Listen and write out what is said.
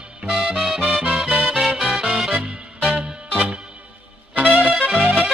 (no speech)